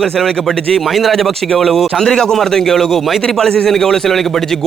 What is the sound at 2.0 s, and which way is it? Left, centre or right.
A man's voice, centre.